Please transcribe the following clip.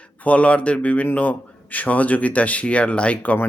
ফলোয়ারদের বিভিন্ন সহযোগিতা, share, like, comment.